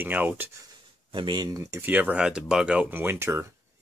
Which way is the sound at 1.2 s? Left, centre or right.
Right.